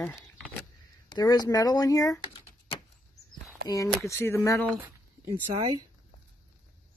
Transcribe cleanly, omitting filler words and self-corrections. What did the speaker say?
There is metal in here, and you can see the metal inside.